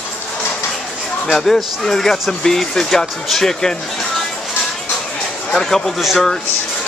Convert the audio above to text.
Now this, you know, they got some beef, they've got some chicken, got a couple desserts.